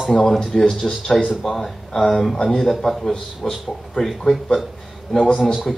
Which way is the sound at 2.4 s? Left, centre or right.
Centre.